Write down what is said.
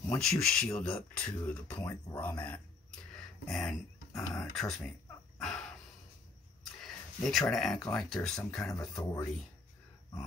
Once you shield up to the point where I'm at, and trust me, they try to act like there's some kind of authority.